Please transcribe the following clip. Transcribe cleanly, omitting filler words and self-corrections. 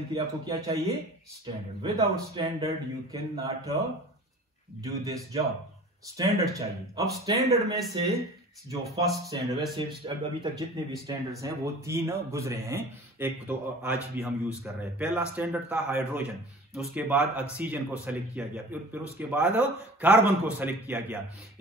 के लिए आपको क्या चाहिए? Standard. Without standard you can not do this job. Standard चाहिए। अब स्टैंडर्ड में से जो फर्स्ट स्टैंडर्ड, वैसे अभी तक जितने भी स्टैंडर्ड्स हैं वो तीन गुजरे हैं, एक तो आज भी हम यूज कर रहे हैं। पहला स्टैंडर्ड था हाइड्रोजन, उसके बाद ऑक्सीजन को सेलेक्ट किया गया, फिर उसके बाद कार्बन को सेलेक्ट किया गया।